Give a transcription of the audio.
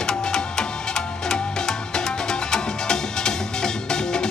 (no speech)